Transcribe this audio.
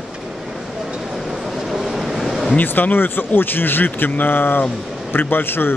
Не становится очень жидким при большой